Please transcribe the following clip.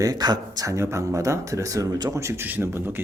각 자녀 방마다 드레스룸을 조금씩 주시는 분도 계시고.